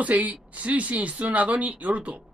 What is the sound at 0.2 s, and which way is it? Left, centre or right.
Speech, right.